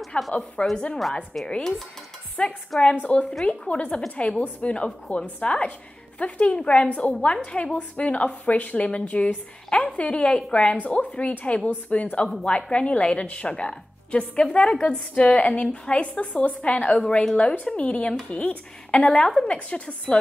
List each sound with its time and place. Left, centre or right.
0.1 s a woman's voice: left
1.4 s dishes: centre
2.4 s a woman's voice: left
19.5 s a woman's voice: left